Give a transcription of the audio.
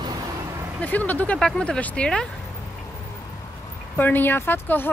Në fillim do duken pak më të vështira, por në një afat kohor.